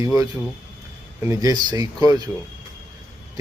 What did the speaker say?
જીવો છું અને જે શીખો છું.